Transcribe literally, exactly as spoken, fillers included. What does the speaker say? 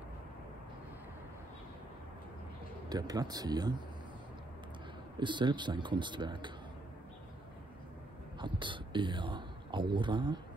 Der Platz hier ist selbst ein Kunstwerk. Hat er Aura?